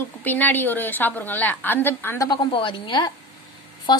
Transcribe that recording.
பின்னாடி ஒரு ஷாப் இருக்கும்ல, அந்த பக்கம் போகாதீங்க.